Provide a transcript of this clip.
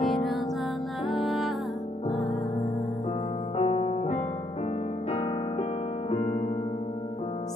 In a lullaby.